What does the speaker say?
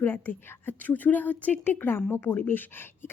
আর চুঁচুড়া হচ্ছে একটি গ্রাম্য পরিবেশ।